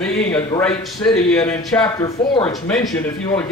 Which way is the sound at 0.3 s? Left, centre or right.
Centre.